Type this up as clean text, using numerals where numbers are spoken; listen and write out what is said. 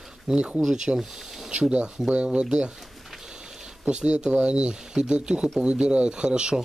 Не хуже, чем чудо БМВД. После этого они и дертюху повыбирают хорошо.